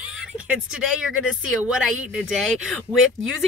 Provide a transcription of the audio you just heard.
shenanigans. Today you're gonna see a what I eat in a day with using